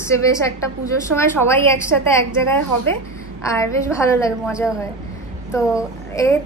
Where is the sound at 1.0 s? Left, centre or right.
Centre.